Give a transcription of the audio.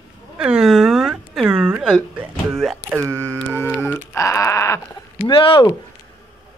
Ah, no!